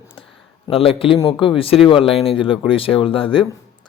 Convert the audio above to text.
நல்ல கிளிமூக்கு விசிறிவால் லைனேஜில் கூடிய சேவல் தான் இது.